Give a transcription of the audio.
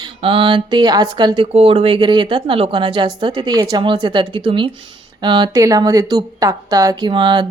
ते आजकाल ते कोड वगैरे येतात ना लोकांना जास्त, ते ते याच्यामुळेच येतात की तुम्ही तेलामध्ये तूप टाकता किंवा.